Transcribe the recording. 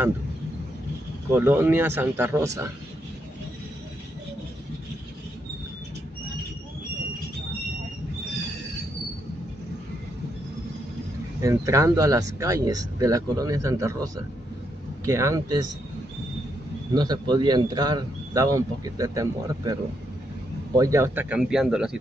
Colonia Santa Rosa. Entrando a las calles de la Colonia Santa Rosa, que antes no se podía entrar, daba un poquito de temor, pero hoy ya está cambiando la situación.